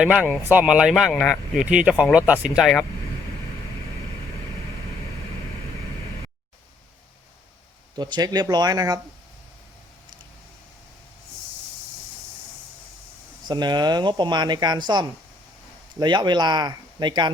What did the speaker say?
มั่งซ่อมอะไรมั่งนะฮะอยู่ที่เจ้าของรถตัดสินใจครับ ตรวจเช็คเรียบร้อยนะครับ เสนองบประมาณในการซ่อม ระยะเวลาในการ